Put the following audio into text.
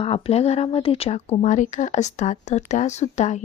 आपल्या घरामध्ये ज्या कुमारिका असतात तर त्यासुद्धा.